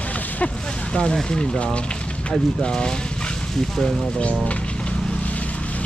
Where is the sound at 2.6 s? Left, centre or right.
Left.